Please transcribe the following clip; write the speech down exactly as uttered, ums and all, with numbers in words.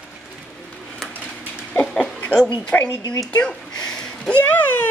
Kobe trying to do it too. Yay!